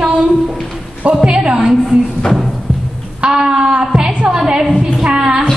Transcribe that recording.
Operantes. A peste ela deve ficar